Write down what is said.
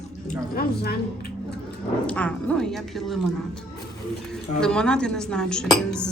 Нам. А, ну і я п'ю лимонад. Лимонад, я не знаю, чи він з